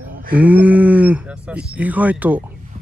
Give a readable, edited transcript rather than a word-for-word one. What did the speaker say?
意外と。